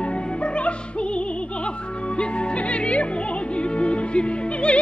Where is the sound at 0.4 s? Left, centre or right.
Left.